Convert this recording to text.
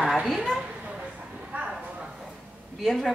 Harina bien.